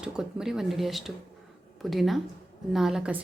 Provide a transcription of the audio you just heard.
ಕೊತ್ತಂಬರಿ, ಒಂದು ಹಿಡಿಯಷ್ಟು ಪುದೀನ, 4 ಹಸಿ.